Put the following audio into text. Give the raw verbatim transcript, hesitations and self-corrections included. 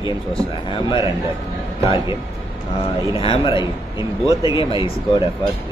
Games was a hammer and a car game. Uh, in hammer, I in both the game I scored a first.